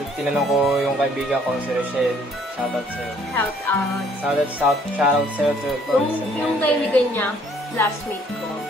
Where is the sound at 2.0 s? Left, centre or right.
Centre.